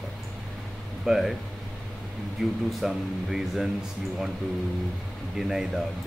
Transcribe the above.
But due to some reasons you want to deny the